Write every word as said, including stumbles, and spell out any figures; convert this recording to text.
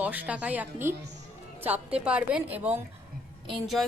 দশ টাকায় আপনি চাপতে পারবেন এবং এনজয়।